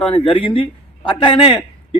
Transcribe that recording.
అనేది జరిగింది. అట్లాగనే.